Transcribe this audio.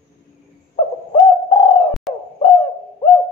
(no speech)